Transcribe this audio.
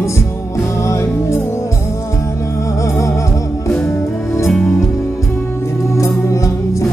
สวาย เป็นกำลังใจ